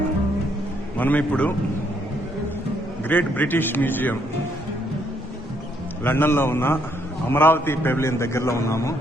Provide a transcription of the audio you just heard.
మనం ఇప్పుడు great British museum లండన్లో ఉన్న అమరావతి పెవిలియన్ దగ్గరలో ఉన్నాము.